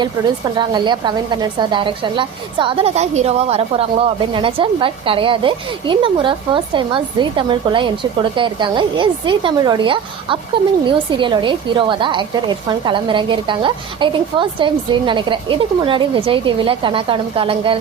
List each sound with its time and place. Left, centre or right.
0.0 s a woman's voice: centre